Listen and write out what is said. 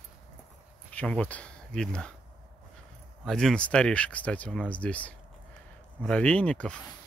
Причем вот видно. Один из старейших, кстати, у нас здесь муравейников.